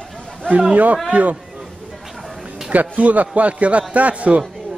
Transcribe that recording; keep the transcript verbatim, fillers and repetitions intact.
Il mio occhio cattura qualche rattazzo.